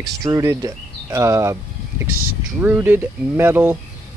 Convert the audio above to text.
Extruded metal.